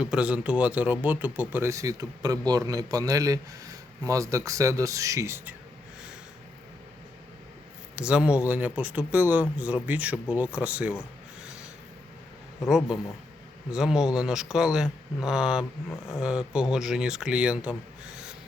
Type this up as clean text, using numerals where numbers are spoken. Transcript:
Презентувати роботу по пересвіту приборної панелі Mazda Xedos 6. Замовлення поступило, зробіть, щоб було красиво. Робимо. Замовлено шкали на погодженні з клієнтом.